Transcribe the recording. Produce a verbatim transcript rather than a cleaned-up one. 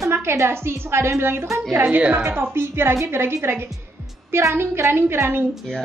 Make dasi, suka ada yang bilang itu kan, pirage Iya. make topi, pirage, pirage, pirage. Piraning, piraning, piraning. Iya.